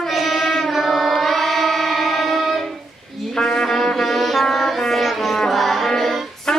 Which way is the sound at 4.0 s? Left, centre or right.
Centre.